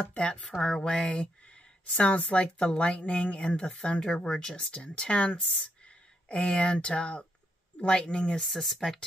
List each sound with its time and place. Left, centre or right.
0.0 s speech: left
0.6 s speech: centre
8.4 s speech: centre